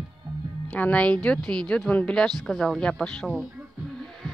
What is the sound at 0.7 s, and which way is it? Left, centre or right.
Speech, centre.